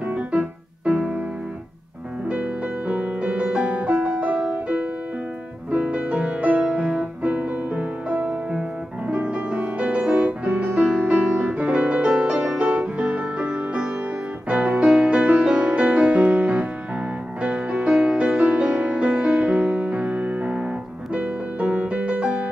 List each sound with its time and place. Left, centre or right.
0.0 s piano: right
2.2 s music: right
8.3 s music: centre
9.0 s music: right